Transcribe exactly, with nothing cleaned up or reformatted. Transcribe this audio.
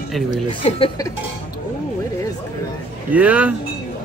Anyway, let's see. Ooh, it is good. Yeah?